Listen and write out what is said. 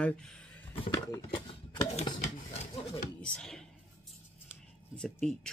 What else have we got? What are these? These are beetroot.